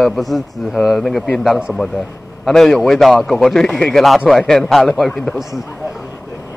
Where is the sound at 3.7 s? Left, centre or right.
Centre.